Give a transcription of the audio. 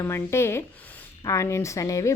అంటే ఆనియన్స్ అనేవి.